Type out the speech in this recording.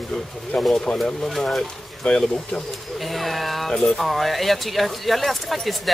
Du kan dra paralleller med vad gäller boken? Eller? Ja, jag läste faktiskt.